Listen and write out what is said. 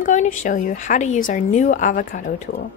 I'm going to show you how to use our new avocado tool.